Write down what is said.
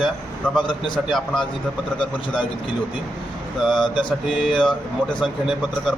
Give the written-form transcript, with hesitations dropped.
प्रभाग रचनेसाठी आपण आज इथं पत्रकार परिषद आयोजित केली होती. त्यासाठी मोठ्या संख्येने पत्रकार.